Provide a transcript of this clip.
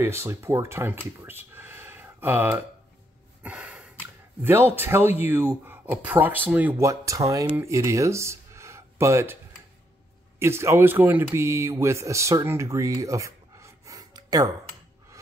Poor timekeepers. They'll tell you approximately what time it is, but it's always going to be with a certain degree of error.